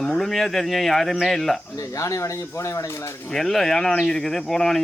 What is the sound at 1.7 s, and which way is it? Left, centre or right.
Speech, left.